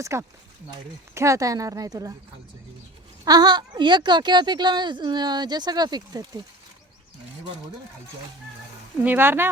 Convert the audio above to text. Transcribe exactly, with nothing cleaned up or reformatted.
काप. नाही रे. खेळता येणार नाही तुला. खालचं हे. हा, एक केळ पिकलं अं, जे सगळं पिकतं ते. नाही, निवार होते ना खालचे अजून जरा. निवार नाही.